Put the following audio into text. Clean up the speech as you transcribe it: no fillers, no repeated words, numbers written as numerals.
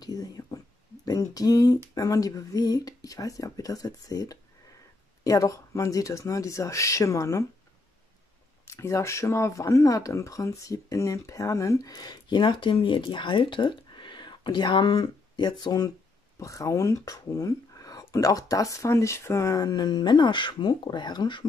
Diese hier. Und wenn man die bewegt, ich weiß nicht, ob ihr das jetzt seht. Ja doch, man sieht es, ne? Dieser Schimmer, ne? Dieser Schimmer wandert im Prinzip in den Perlen, je nachdem, wie ihr die haltet. Und die haben jetzt so einen Braunton. Und auch das fand ich für einen Männerschmuck oder Herrenschmuck.